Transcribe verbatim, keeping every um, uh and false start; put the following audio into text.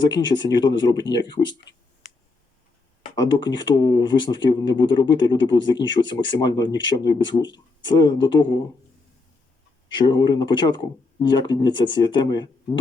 Закінчиться, ніхто не зробить ніяких висновків. А доки ніхто висновків не буде робити, люди будуть закінчуватися максимально нікчемно і безглуздо. Це до того, що я говорив на початку, як підняття цієї теми.